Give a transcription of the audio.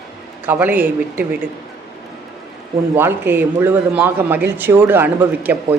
கவலையை விட்டுவிடு. உன் வாழ்க்கையை முழுவதுமாக மகிழ்ச்சியோடு அனுபவிக்கப்.